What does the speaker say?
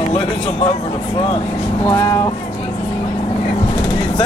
Lose them over the front. Wow.